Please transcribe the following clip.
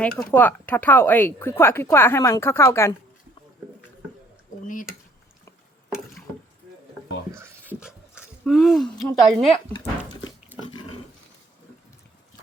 ให้คั่วๆเท่าๆเอ้ยควิกๆควิกๆให้มันเข้าๆกัน อูนี่ ตั้งแต่อย่างนี้